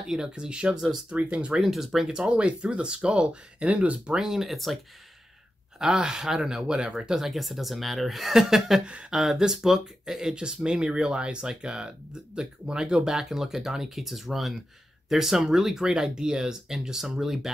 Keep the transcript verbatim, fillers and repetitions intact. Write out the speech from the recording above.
You know, 'cause he shoves those three things right into his brain, gets all the way through the skull and into his brain. It's like, ah, uh, I don't know, whatever. It does. I guess it doesn't matter. uh, this book, it just made me realize, like, uh, the, the when I go back and look at Donny Cates' run, there's some really great ideas and just some really bad.